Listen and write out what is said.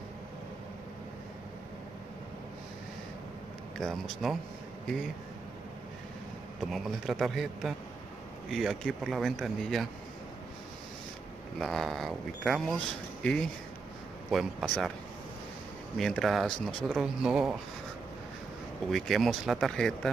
Le damos no y tomamos nuestra tarjeta y aquí por la ventanilla la ubicamos y podemos pasar. Mientras nosotros no ubiquemos la tarjeta.